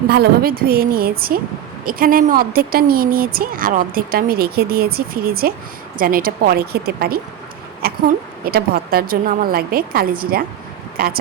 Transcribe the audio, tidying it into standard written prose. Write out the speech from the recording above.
ভালোভাবে ধুয়ে নিয়েছি। এখানে আমি অর্ধেকটা নিয়ে নিয়েছি আর অর্ধেকটা আমি রেখে দিয়েছি ফ্রিজে, যেন এটা পরে খেতে পারি। এখন এটা ভর্তার জন্য আমার লাগবে কালিজিরা, কাঁচা।